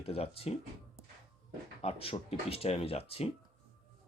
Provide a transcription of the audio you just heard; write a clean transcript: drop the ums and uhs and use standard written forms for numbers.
যাচ্ছি, 68 পৃষ্ঠায় আমি যাচ্ছি।